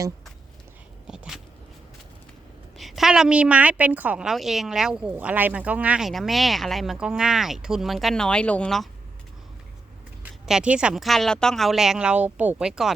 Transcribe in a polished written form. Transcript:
ถ้าเรามีไม้เป็นของเราเองแล้วโอ้โหอะไรมันก็ง่ายนะแม่อะไรมันก็ง่าย ทุนมันก็น้อยลงเนาะ แต่ที่สำคัญเราต้องเอาแรงเราปลูกไว้ก่อน